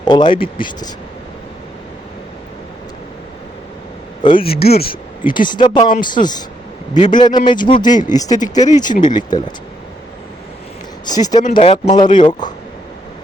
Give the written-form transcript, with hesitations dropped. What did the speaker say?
Olay bitmiştir. Özgür, ikisi de bağımsız. Birbirlerine mecbur değil. İstedikleri için birlikteler. Sistemin dayatmaları yok.